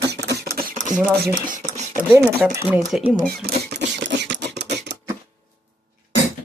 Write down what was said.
Бо у нас же ж вимита пшениця і мокра.